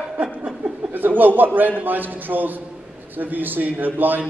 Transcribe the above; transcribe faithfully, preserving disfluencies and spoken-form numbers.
I said, well, what randomized controls have you seen a blind